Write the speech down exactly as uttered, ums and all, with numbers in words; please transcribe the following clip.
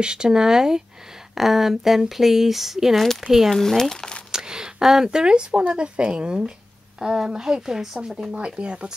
Wish to know, um, then please, you know, P M me. Um, there is one other thing, um, hoping somebody might be able to